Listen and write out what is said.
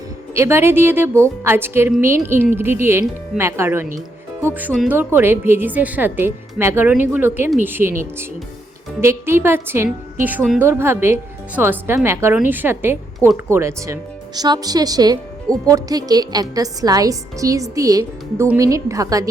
এবারে দিয়ে দেব আজকের main ingredient macaroni. খুব সুন্দর করে ভেজিসের সাথে ম্যাকারনিগুলোকে মিশিয়ে নিচ্ছি। দেখতেই পাচ্ছেন কি সুন্দরভাবে সসটা ম্যাকারনির সাথে কোট করেছে। সব শেষে উপর থেকে একটা স্লাইস চিজ দিয়ে 2 মিনিট ঢাকা।